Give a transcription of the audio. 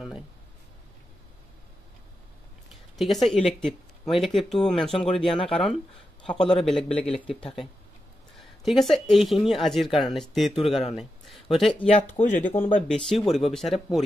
নাই। ঠিক আছে, ইলেক্টিভ, মই ইলেক্টিভটো মেনশ্যন কৰি দিয়া নাই, কাৰণ সকলোৰে বেলেগ বেলেগ ইলেক্টিভ থাকে। ঠিক আছে, এইখিনি আজিৰ কাৰণে, ডেটোৰ কাৰণে। গতিকে ইয়াতকৈ যদি কোনোবাই বেছিও পঢ়িব বিচাৰে, পঢ়ি।